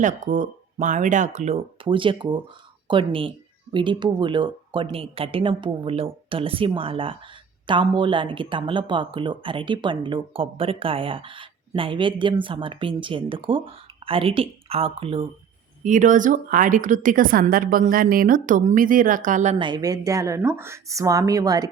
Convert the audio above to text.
లకు మామిడాకులు, పూజకు కొన్ని విడి పువ్వులు, కొన్ని కఠిన పువ్వులు, తులసిమాల, తాంబూలానికి తమలపాకులు, అరటి పండ్లు, కొబ్బరికాయ, నైవేద్యం సమర్పించేందుకు అరటి ఆకులు. ఈరోజు ఆడికృత్తిక సందర్భంగా నేను 9 రకాల నైవేద్యాలను స్వామివారికి.